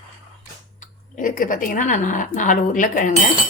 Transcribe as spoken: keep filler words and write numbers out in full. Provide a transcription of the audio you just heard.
இதுக்கு பார்த்திங்கன்னா நான் நாலு உருளைக்கிழங்கு.